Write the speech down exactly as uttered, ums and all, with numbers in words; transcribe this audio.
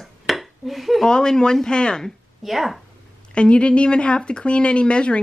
All in one pan. Yeah. And you didn't even have to clean any measuring.